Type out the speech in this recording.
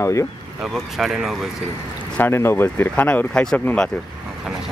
हो यो? लगभग 9:30 बजीतिर। 9:30 बजीतिर खानाहरू खाइसक्नु भएको थियो? खाना।